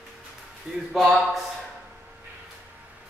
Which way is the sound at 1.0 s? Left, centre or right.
Centre.